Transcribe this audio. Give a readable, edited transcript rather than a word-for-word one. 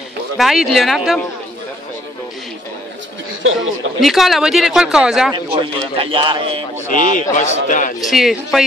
Vai Leonardo. Nicola, vuoi dire qualcosa? Sì, poi si taglia. Sì, poi.